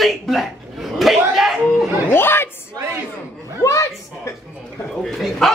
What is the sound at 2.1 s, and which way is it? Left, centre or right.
Speech, left.